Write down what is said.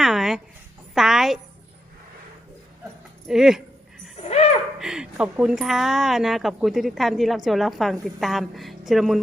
ไหมซ้าย เออ ขอบคุณค่ะนะขอบคุณทุกท่านที่รับชมรับฟังติดตามชลมุน